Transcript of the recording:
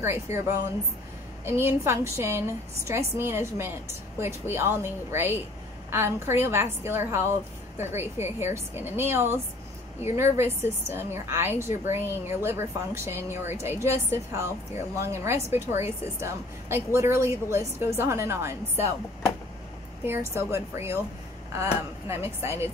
Great for your bones, immune function, stress management, which we all need, right? Cardiovascular health, they're great for your hair, skin, and nails, your nervous system, your eyes, your brain, your liver function, your digestive health, your lung and respiratory system. Like literally the list goes on and on. So they are so good for you. And I'm excited.